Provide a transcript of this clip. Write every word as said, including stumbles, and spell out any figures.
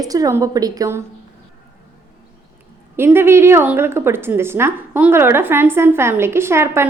ரொம்ப பிடிக்கும். இந்த வீடியோ உங்களுக்கு பிடிச்சிருந்துச்சுன்னா உங்களோட ஃப்ரெண்ட்ஸ் அண்ட் ஃபேமிலிக்கு ஷேர் பண்ணுங்கள்.